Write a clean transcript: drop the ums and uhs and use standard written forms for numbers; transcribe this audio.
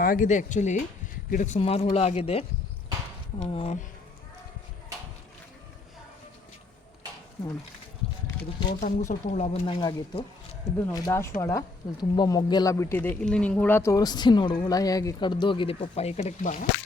ಆಗಿದೆ. ಆ್ಯಕ್ಚುಲಿ ಗಿಡಕ್ಕೆ ಸುಮಾರು ಹುಳ ಆಗಿದೆ. ನೋಡಿ, ಇದು ಕ್ರೋಟನ್ಗೂ ಸ್ವಲ್ಪ ಹುಳ ಬಂದಂಗೆ ಆಗಿತ್ತು. ಇದು ನೋಡಿ ದಾಸವಾಳ, ಇಲ್ಲಿ ತುಂಬ ಮೊಗ್ಗೆಲ್ಲ ಬಿಟ್ಟಿದೆ. ಇಲ್ಲಿ ನಿಂಗೆ ಹುಳ ತೋರಿಸ್ತೀನಿ ನೋಡು, ಹುಳ ಹೇಗೆ ಕಡ್ದೋಗಿದೆ ಪಪ್ಪ. ಈ ಕಡೆಗೆ ಬಾ.